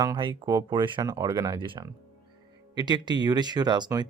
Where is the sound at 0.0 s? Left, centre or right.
Centre.